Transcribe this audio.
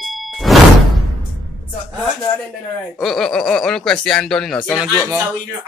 So, no, then right. Oh, question done, you know. So no joke now.